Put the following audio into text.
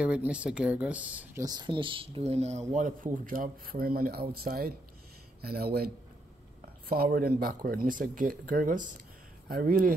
Here with Mr. Gergus, just finished doing a waterproof job for him on the outside, and I went forward and backward. Mr. Gergus, I really